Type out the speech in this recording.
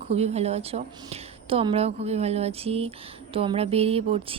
খুবই ভালো আছো। তো আমরাও খুবই ভালো আছি। তো আমরা বেরিয়ে পড়ছি।